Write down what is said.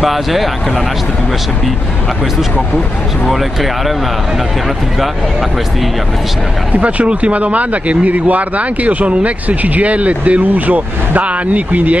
Base anche la nascita di USB a questo scopo, si vuole creare un'alternativa a questi sindacati. Ti faccio l'ultima domanda che mi riguarda anche, io sono un ex CGIL deluso da anni, quindi.